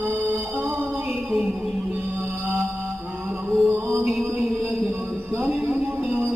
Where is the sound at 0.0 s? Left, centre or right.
Right.